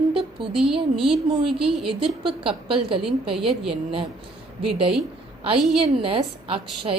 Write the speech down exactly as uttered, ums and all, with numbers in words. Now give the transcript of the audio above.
புதிய நீர்மூழ்கி எதிர்ப்பு கப்பல்களின் பெயர் என்ன? விடை ஐஎன்எஸ் அக்ஷய்.